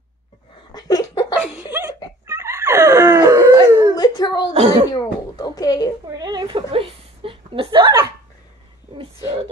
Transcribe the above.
I'm a literal 9-year-old, okay? Where did I put my soda? My soda.